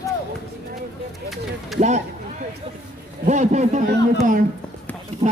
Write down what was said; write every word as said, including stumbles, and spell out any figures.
La. Goal for two. Number four.